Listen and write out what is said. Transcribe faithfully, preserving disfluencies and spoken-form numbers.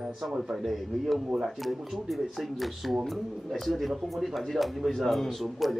Xong rồi phải để người yêu ngồi lại trên đấy một chút đi vệ sinh rồi xuống. Ngày xưa thì nó không có điện thoại di động như bây giờ, Ừ. xuống quầy.